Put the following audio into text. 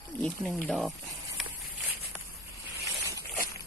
อีกหนึ่งดอก